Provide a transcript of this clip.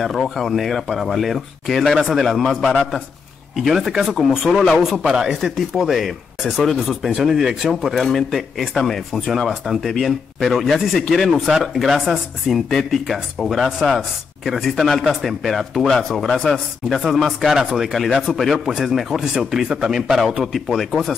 Roja o negra para valeros, que es la grasa de las más baratas. Y yo en este caso, como solo la uso para este tipo de accesorios de suspensión y dirección, pues realmente esta me funciona bastante bien. Pero ya si se quieren usar grasas sintéticas o grasas que resistan altas temperaturas o grasas más caras o de calidad superior, pues es mejor si se utiliza también para otro tipo de cosas.